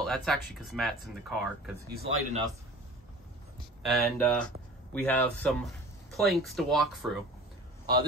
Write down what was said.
That's actually because Matt's in the car, because he's light enough. And we have some planks to walk through.